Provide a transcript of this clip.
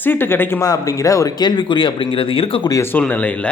சீட்டு கிடைக்குமா அப்படிங்கிற ஒரு கேள்விக்குறி அப்படிங்கிறது இருக்கக்கூடிய சூழ்நிலையில்.